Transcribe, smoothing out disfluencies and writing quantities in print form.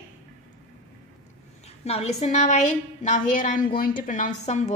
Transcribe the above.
Now listen a while. Now here I am going to pronounce some words.